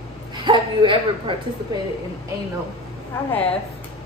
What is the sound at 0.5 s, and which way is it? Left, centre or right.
Speech, centre.